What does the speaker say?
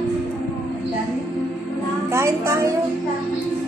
Kain tayo.